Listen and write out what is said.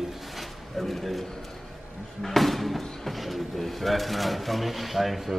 Every day. Every day. So that's not, you feel me? I ain't feel.